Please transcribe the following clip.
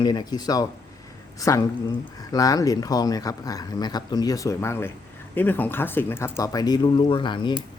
เลยนะคริสตัล สั่งร้านเหรียญทองเนี่ยครับเห็นไหมครับตัวนี้จะสวยมากเลย นี่เป็นของคลาสสิกนะครับ ต่อไปนี้รุ่นลูกหลานนี้